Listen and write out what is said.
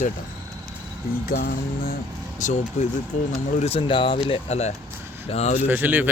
ചേട്ടാ, ഈ കാണുന്ന ഷോപ്പ് ഇതിപ്പോൾ നമ്മളൊരു ദിവസം രാവിലെ അല്ലേ, രാവിലെ സ്പെഷ്യലി.